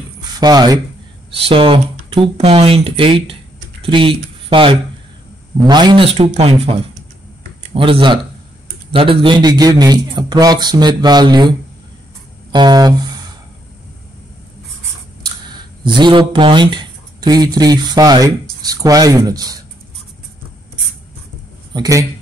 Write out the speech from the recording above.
5. So 2.835 minus 2.5. What is that? That is going to give me approximate value of 0.335 square units. Okay.